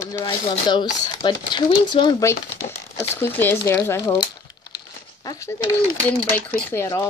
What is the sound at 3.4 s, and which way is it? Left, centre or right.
Speech, centre.